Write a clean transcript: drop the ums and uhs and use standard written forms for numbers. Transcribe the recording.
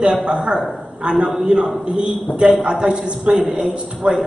That for her. I know, you know, he gave, I think she was playing at age 12.